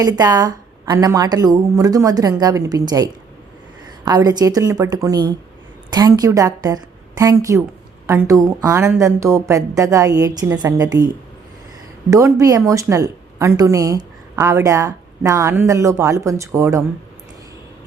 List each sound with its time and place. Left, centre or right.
0.0 s a woman's voice: centre
12.1 s a woman's voice: centre